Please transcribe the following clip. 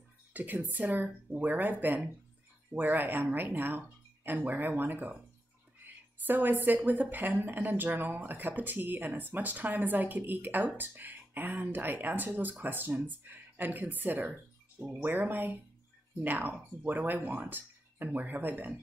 to consider where I've been, where I am right now, and where I want to go. So I sit with a pen and a journal, a cup of tea, and as much time as I can eke out, and I answer those questions and consider, where am I now? What do I want? And where have I been?